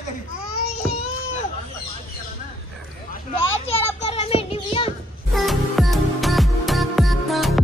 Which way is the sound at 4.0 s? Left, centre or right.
Centre.